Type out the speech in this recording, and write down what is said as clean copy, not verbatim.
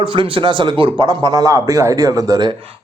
Films இன்டர்நேஷனலுக்கு ஒரு படம் பண்ணலாம் அப்படிங்கிற ஐடியா இருந்தார்.